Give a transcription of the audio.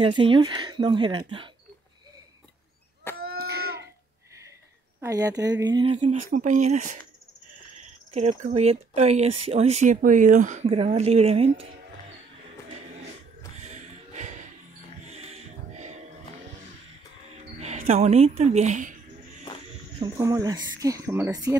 El señor don Gerardo. Allá atrás vienen las demás compañeras. Creo que hoy sí he podido grabar libremente. Está bonito el viaje. Son como las, ¿qué? Como las 7.